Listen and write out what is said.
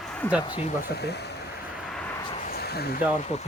যাচ্ছি বাসাতে, যাওয়ার পথে।